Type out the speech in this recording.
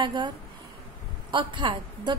Sagar, Akhat, the.